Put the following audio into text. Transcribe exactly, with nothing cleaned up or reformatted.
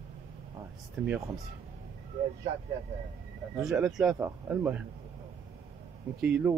آه ستمية وخمسين. زوج على ثلاثة. زوج على ثلاثة. المهم نكيلو.